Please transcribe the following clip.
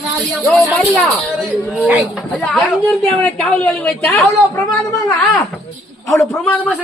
யோ மரியா, எங்கிருந்து அவனை காவல் வேலைக்கு வைத்தா? அவ்வளவு பிரமாதமாங்க, அவ்வளவு பிரமாதமா.